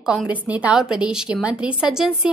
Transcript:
कांग्रेस नेता और प्रदेश के मंत्री सज्जन सिंह।